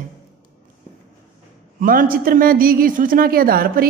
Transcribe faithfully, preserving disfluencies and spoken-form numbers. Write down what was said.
मानचित्र में दी गई सूचना के आधार पर।